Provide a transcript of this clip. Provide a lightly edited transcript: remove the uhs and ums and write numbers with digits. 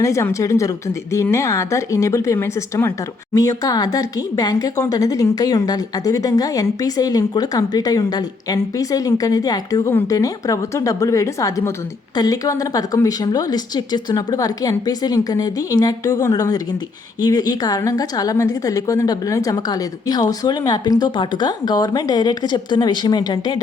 అనేది జమ చేయడం జరుగుతుంది. దీన్నే ఆధార్ enable payment system అంటారు. మీ యొక్క ఆధార్కి బ్యాంక్ అకౌంట్ అనేది లింక్ అయి ఉండాలి. అదేవిధంగా ఎన్పిసిఐ లింక్ కూడా కంప్లీట్ అయి ఉండాలి. ఎన్పిసిఐ లింక్ అనేది యాక్టివ్గా ఉంటేనే ప్రభుత్వం డబ్బులు వేయడం సాధ్యమవుతుంది. తల్లికి వందన పథకం విషయంలో లిస్ట్ చెక్ చేస్తున్నప్పుడు వారికి ఎన్పిసిఐ లింక్ అనేది ఇన్యాక్టివ్గా ఉండడం జరిగింది. ఈ కారణంగా చాలా మందికి తల్లికి వందన డబ్బులు అనేవి జమ కాలేదు. ఈ హౌస్ హోల్డ్ మ్యాపింగ్తో పాటుగా గవర్నమెంట్ డైరెక్ట్గా చెప్తున్న విషయం ఏంటంటే,